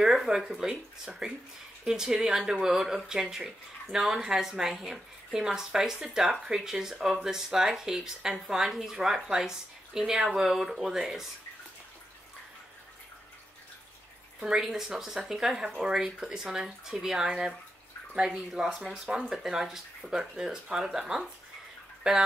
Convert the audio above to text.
Irrevocably, into the underworld of gentry, known as Mayhem. He must face the dark creatures of the Slagheaps and find his right place in our world or theirs. From reading the synopsis, I think I have already put this on a TBR in a maybe last month's one, but then I just forgot that it was part of that month. But